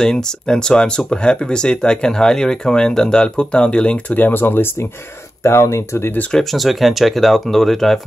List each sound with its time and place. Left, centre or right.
0.0 s speech: centre
4.1 s speech: left
5.4 s speech: left
6.5 s speech: centre